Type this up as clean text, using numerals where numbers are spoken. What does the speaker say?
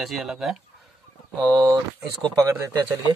ऐसी अलग है। और इसको पकड़ लेते हैं, चलिए।